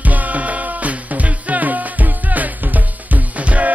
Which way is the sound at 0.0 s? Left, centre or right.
Right.